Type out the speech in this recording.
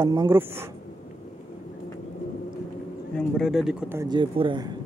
Mangrove yang berada di Kota Jayapura.